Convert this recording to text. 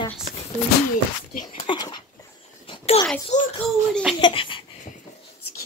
Ask who he is. Guys, look who it is!